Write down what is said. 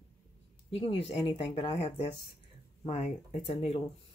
You can use anything, but I have this, it's a needle.